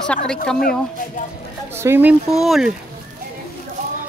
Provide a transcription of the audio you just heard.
Sa creek kami, oh. Swimming pool.